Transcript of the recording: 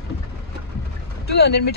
200 meter.